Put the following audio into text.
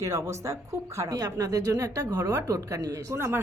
অবস্থা খুব খারাপ। আমি আপনাদের জন্য একটা ঘরোয়া টোটকা নিয়ে এসেছি। আমার।